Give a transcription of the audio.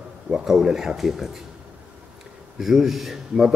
وقول الحقيقة. جوج.